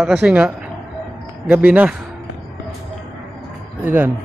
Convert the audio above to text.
Kasi nga gabi na. Ilan?